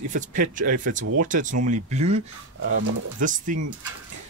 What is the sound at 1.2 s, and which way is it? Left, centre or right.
Speech, right.